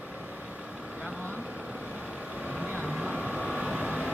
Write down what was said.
(no speech)